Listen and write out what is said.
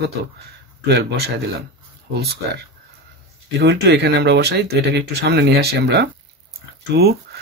কত? 12 বসায় দিলাম, whole square equal to এখানে আমরা বসাই। তো এটাকে একটু সামনে নিয়ে আসি আমরা, 2।